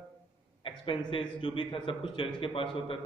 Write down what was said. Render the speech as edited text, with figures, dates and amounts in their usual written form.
Expenses जो भी था सब कुछ चर्च के पास होता था।